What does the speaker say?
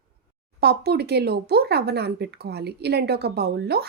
పప్పు ఉడికేలోపు రవ్వ నానబెట్టుకోవాలి. ఇలాంటి ఒక బౌల్లో